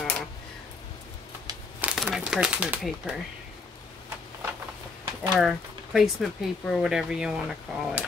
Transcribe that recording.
My parchment paper or placement paper, or whatever you want to call it.